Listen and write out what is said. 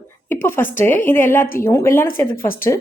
இப்போ ஃபஸ்ட்டு இது எல்லாத்தையும் எல்லாரும் சேர்த்துக்கு ஃபஸ்ட்டு.